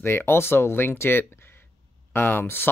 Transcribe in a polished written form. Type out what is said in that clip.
They also linked it.